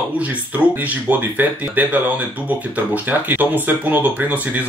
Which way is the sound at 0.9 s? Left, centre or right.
Centre.